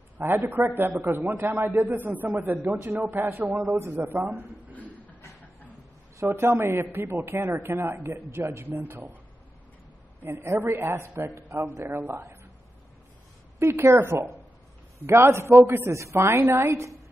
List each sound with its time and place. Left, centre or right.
0.2 s a man's voice: right
4.7 s a sound: left
6.1 s a man's voice: right
10.2 s a man's voice: right
11.6 s a man's voice: right
12.0 s a man's voice: right
13.6 s a man's voice: right